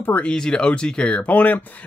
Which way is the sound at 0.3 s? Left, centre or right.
Centre.